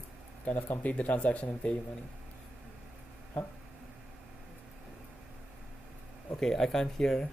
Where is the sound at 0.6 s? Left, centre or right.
Left.